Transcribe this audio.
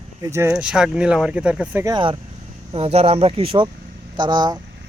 এই যে শাক নিলাম আর কি তার কাছ থেকে। আর যারা আমরা কৃষক তারা।